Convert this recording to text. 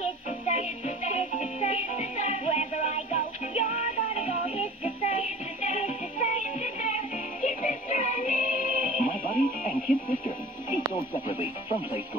Kid Sister, Kid Sister, Kid Sister, Kid Sister. Wherever I go, you're gonna go. Kid Sister, Kid Sister, Kid Sister, Kid Sister, Kid Sister and me. My Buddy and Kid Sister. Each sold separately from Playskool.